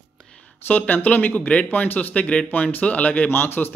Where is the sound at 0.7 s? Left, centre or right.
Left.